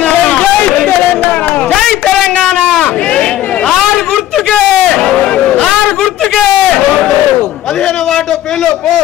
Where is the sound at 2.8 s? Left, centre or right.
Centre.